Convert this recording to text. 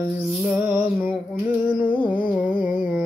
إلا مؤمنون.